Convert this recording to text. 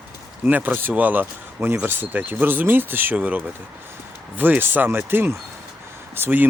Не працювала в університеті. Ви розумієте, що ви робите? Ви саме тим своїм.